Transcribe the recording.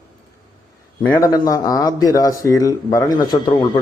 മേടമെന്ന ആദ്യ രാശിയിൽ ഭരണി നക്ഷത്രവും.